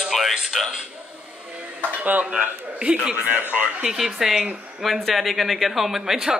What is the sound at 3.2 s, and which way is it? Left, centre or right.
Speech, right.